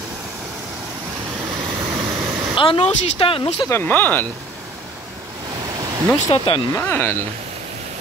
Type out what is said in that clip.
Ah, no, sí está, no está tan mal. No está tan mal.